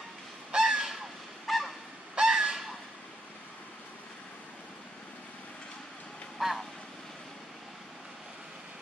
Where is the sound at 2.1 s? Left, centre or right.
Centre.